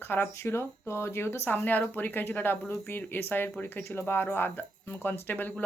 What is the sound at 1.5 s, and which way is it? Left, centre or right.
Speech, left.